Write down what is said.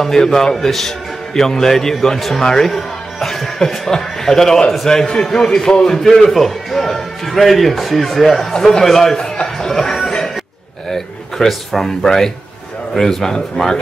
Me about this young lady you're going to marry. I don't know what to say. She's beautiful. She's beautiful. She's radiant. She's, yeah, I love my life. Chris from Bray, groomsman from.